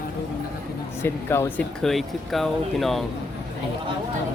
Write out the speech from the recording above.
เช่นเก่าเช่นเคยคือเก่าพี่น้อง